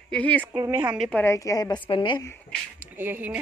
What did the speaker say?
यही स्कूल में हम भी पढ़ाई किया है बचपन में, यही में।